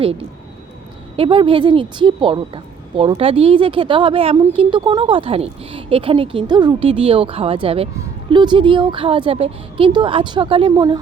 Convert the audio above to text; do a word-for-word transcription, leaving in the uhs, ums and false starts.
Ready. এবার ভেজে নিচ্ছি পরোটা। পরোটা দিয়েই যে খেতে হবে এমন কিন্তু কোনো কথা নেই, এখানে কিন্তু রুটি দিয়েও খাওয়া যাবে, লুচি দিয়েও খাওয়া যাবে। কিন্তু আজ সকালে মনে